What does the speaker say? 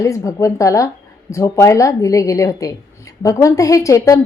भगवंताला झोपायला दिले गेले होते. भगवंत हे चेतन.